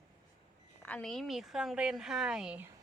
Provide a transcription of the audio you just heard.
อันนี้มีเครื่องเล่นให้